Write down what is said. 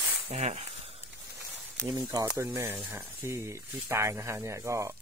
นะฮะ นี่มันกอต้นแม่นะฮะที่ตายนะฮะเนี่ยก็